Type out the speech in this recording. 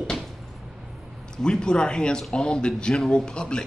We put our hands on the general public.